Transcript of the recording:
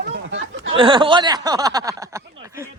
เออว่าเนี่ย